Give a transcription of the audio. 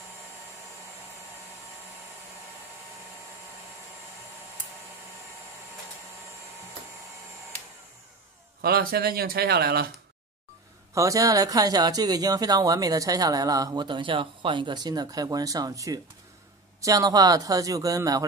好了，现在已经拆下来了。好，现在来看一下，这个已经非常完美的拆下来了。我等一下换一个新的开关上去，这样的话它就跟买回来。